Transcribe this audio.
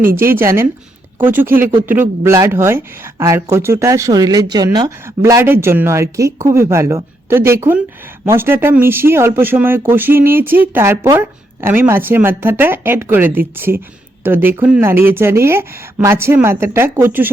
নিজেই জানেন কচু খেলে কতটুকু ব্লাড হয়, আর কচুটা শরীরের জন্য, ব্লাডের জন্য আর কি খুবই ভালো। তো দেখুন মশলাটা মিশিয়ে অল্প সময় কষিয়ে নিয়েছি, তারপর আমি মাছের মাথাটা অ্যাড করে দিচ্ছি। তো দেখুন নাড়িয়ে চাড়িয়ে মাছের মাথাটা কচু।